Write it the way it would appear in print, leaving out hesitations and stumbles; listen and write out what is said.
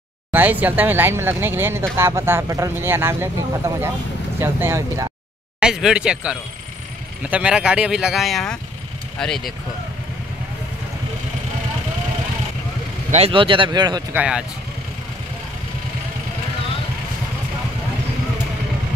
Guys चलते हैं line में लगने के लिए, नहीं तो क्या पता है पेट्रोल मिले या ना मिले, फिर खत्म हो जाए। चलते हैं अभी फिलहाल। गाइस भीड़ चेक करो, मतलब मेरा गाड़ी अभी लगा है यहाँ। अरे देखो गाइस बहुत ज़्यादा भीड़ हो चुका है आज।